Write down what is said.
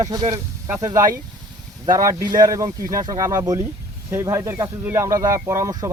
কীটনাশকের কাছে যাই, যারা ডিলার এবং কীটনাশক আমরা বলি, সেই ভাইদের কাছে যদি আমরা যা পরামর্শ।